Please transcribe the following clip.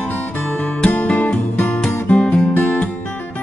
(no speech)